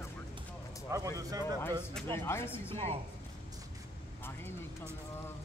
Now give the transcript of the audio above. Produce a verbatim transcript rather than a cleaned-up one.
I'm gonna do the same thing. I ain't see Zay. I ain't see Zay. Nah, he ain't even come to uh.